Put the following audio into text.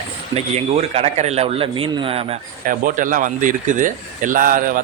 இன்றைக்கி எங்கள் ஊர் கடற்கரையில் உள்ள மீன் போட்டெல்லாம் வந்து இருக்குது. எல்லா.